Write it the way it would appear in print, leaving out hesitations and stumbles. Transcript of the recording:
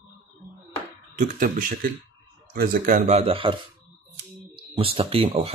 تكتب بشكل، وإذا كان بعدها حرف مستقيم أو.